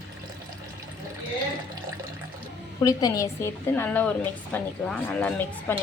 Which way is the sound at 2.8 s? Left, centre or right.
Centre.